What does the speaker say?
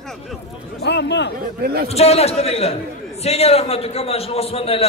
Quchoqlashtiringlar. Senga rahmat uka, mana shuni osmondan.